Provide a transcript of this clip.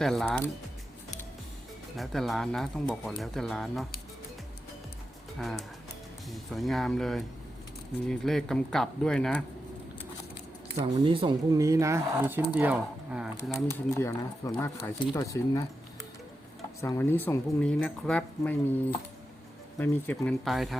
แต่ร้าน แล้วแต่ร้านนะ ต้องบอกก่อนแล้วแต่ร้านเนาะ นี่สวยงามเลย มีเลขกำกับด้วยนะ สั่งวันนี้ส่งพรุ่งนี้นะ มีชิ้นเดียว ที่ร้านมีชิ้นเดียวนะ ส่วนมากขายชิ้นต่อชิ้นนะ สั่งวันนี้ส่งพรุ่งนี้นะครับ ไม่มีเก็บเงินปลายทาง